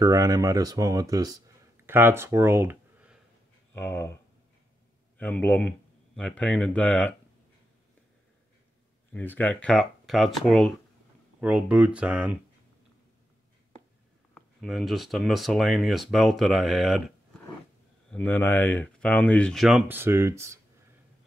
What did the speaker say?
On him, I just went with this Cotswold emblem. I painted that. And he's got Cotswold boots on. And then just a miscellaneous belt that I had. And then I found these jumpsuits.